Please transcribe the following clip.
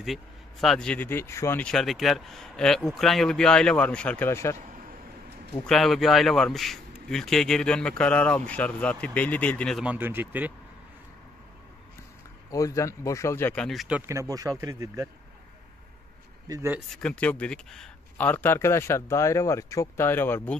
Dedi. Sadece dedi şu an içeridekiler Ukraynalı bir aile varmış arkadaşlar. Ukraynalı bir aile varmış. Ülkeye geri dönme kararı almışlardı zaten. Belli değildi ne zaman dönecekleri. O yüzden boşalacak. Yani 3-4 güne boşaltırız dediler. Biz de sıkıntı yok dedik. Artı arkadaşlar daire var. Çok daire var.